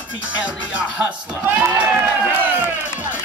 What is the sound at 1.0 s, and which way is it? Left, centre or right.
Speech, right.